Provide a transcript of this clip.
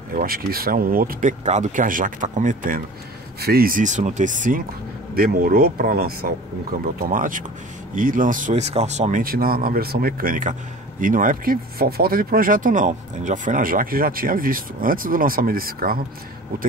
Eu acho que isso é um outro pecado que a JAC está cometendo. Fez isso no T5, demorou para lançar um câmbio automático e lançou esse carro somente na versão mecânica. E não é porque falta de projeto não. A gente já foi na JAC e já tinha visto antes do lançamento desse carro o